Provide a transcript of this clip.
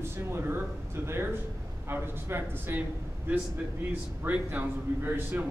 Similar to theirs. I would expect the same, these breakdowns would be very similar.